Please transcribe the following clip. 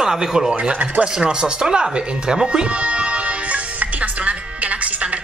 Astronave colonia. Questa è la nostra astronave, entriamo qui. Attiva astronave, Galaxy Standard.